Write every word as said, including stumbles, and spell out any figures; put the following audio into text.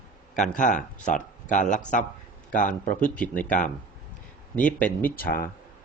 การฆ่าสัตว์ การลักทรัพย์ การประพฤติผิดในกาม นี้เป็นมิจฉา